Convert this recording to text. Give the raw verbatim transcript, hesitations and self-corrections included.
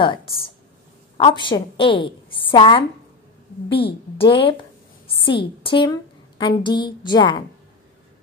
Option A, Sam, B, Dave, C, Tim, and D, Jan.